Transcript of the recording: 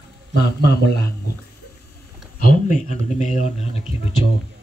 Ma mũlango. Aũme andũ nĩmeyonaa na kĩndũ kyoo.